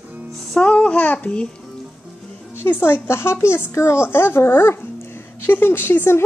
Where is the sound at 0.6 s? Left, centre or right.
Centre.